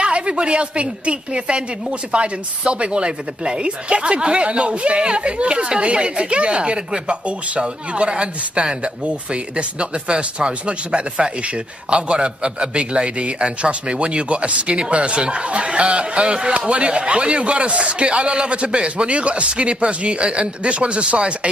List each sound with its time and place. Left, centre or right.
0.0 s a woman's voice: right